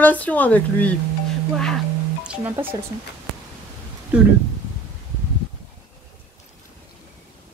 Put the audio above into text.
Relation avec lui. Ouah, je sais même pas si elles sont. Tulu.